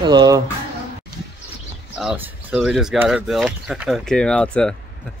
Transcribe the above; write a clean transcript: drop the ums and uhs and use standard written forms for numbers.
Hello. So we just got our bill. Came out to